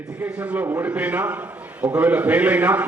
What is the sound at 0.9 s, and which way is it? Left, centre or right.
A man's voice, centre.